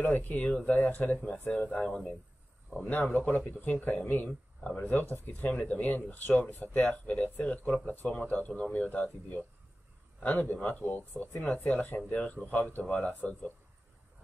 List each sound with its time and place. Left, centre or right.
0.0 s speech: left
10.5 s speech: left